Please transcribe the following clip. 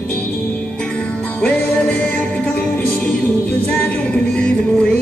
Well, they have to call me Skidoo, 'cause I don't believe in